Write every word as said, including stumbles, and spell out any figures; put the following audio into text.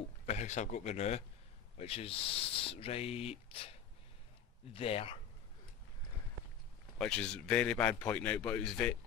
The house I've got the now, which is right there, which is very bad pointing out, but it was very.